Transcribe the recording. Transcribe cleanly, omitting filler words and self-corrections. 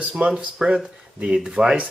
This month spread, the advice.